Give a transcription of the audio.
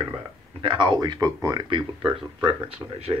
About. I always poke fun at people's personal preference when they say.